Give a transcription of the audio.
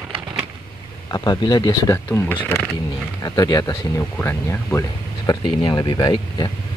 Apabila dia sudah tumbuh seperti ini atau di atas ini ukurannya, boleh seperti ini yang lebih baik ya.